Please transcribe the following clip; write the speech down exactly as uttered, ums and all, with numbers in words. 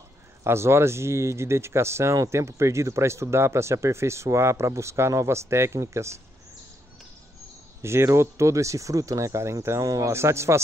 As horas de, de dedicação, o tempo perdido para estudar, para se aperfeiçoar, para buscar novas técnicas, gerou todo esse fruto, né, cara? Então, a satisfação.